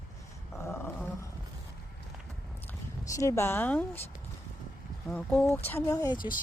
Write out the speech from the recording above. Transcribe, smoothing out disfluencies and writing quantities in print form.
실방 꼭 참여해 주시.